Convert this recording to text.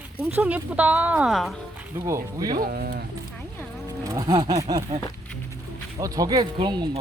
엄청 예쁘다. 누구? 우유? 아니야. 어, 저게 그런 건가?